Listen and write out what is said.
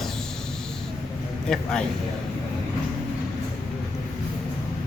FI.